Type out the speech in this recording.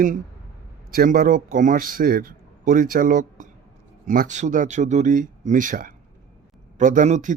Chamber of কমার্সের পরিচালক মাকসুদা চৌধুরী মিশা। প্রধান অতিথি।